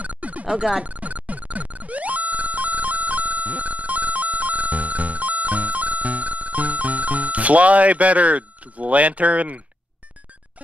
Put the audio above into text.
Oh god. Fly better, lantern.